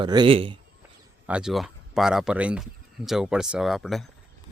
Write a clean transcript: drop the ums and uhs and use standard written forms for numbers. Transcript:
રે. આ જુઓ, પારા પર રહીને જવું પડશે હવે આપણે.